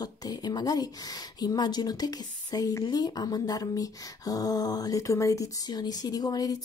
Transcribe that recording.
A te e magari immagino te che sei lì a mandarmi le tue maledizioni. Sì, dico maledizioni.